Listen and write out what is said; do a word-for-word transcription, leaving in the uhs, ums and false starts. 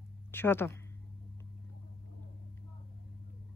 Что там?